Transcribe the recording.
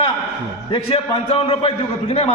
155 रुपये देऊ का तुझे नाही?